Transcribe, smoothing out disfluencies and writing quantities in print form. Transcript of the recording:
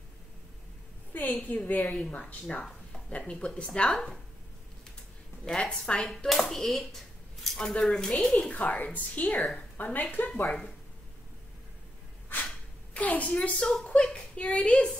Thank you very much. Now, let me put this down. Let's find 28 on the remaining cards here on my clipboard. Guys, you're so quick. Here it is.